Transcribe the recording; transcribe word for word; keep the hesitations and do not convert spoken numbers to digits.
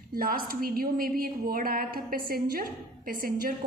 Last video में भी एक वर्ड आया था पैसेंजर। पैसेंजर।